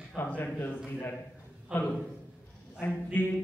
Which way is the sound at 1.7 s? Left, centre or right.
Centre.